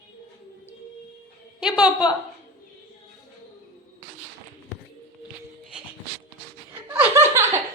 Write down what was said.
يا بابا.